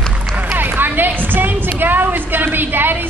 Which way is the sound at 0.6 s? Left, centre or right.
Right.